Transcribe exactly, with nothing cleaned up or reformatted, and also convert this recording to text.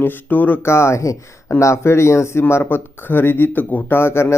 निष्ठुर का आहे? नाफेड एन सीमार्फत खरेदीत घोटाळा करण्यात.